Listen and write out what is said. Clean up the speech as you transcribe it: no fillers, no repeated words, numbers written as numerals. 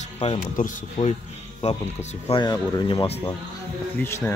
Сухая, мотор сухой, клапанка сухая, уровень масла отличный.